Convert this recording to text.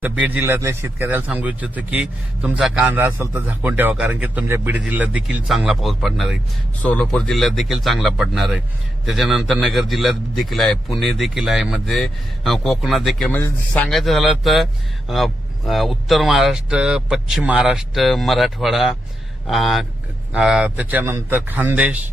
तर बीड जिल्ह्यातल्या शेतकऱ्याला सांगू इच्छितो की तुमचा कांदा असेल तर झाकून ठेवा, कारण की तुमच्या बीड जिल्ह्यात देखील चांगला पाऊस पडणार आहे, सोलापूर जिल्ह्यात देखील चांगला पडणार आहे, त्याच्यानंतर नगर जिल्ह्यात देखील आहे, पुणे देखील आहे, म्हणजे कोकणात देखील. म्हणजे सांगायचं झालं तर उत्तर महाराष्ट्र, पश्चिम महाराष्ट्र, मराठवाडा, त्याच्यानंतर खानदेश.